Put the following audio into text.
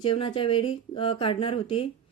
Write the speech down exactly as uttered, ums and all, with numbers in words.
जेवणाच्या वेळी काढणार होती.